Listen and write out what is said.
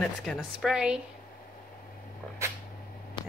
It's going to spray.